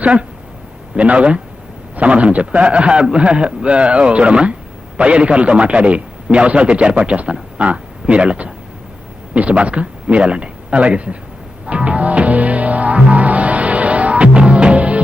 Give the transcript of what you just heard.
Sir. విన్నావుగా, సమాధానం చెప్పు. చూడమ్మా, పై అధికారులతో మాట్లాడి మీ అవసరాలు తీర్చి ఏర్పాటు చేస్తాను. మీరు వెళ్ళొచ్చు. మిస్టర్ భాస్కర్, మీరు వెళ్ళండి. అలాగే సార్.